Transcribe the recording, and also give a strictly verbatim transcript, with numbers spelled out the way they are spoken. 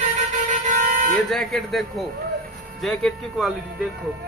ये जैकेट देखो, जैकेट की क्वालिटी देखो।